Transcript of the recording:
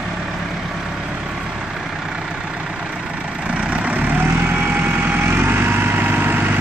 (no speech)